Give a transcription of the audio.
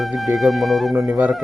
Beggar मनोरुग्ण निवारक.